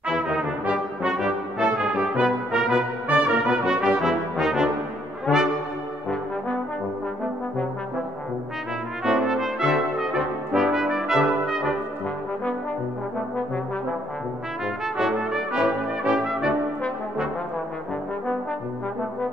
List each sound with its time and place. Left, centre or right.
0.1 s brass instrument: centre
3.1 s brass instrument: right
3.4 s brass instrument: centre
9.0 s brass instrument: centre
15.0 s brass instrument: centre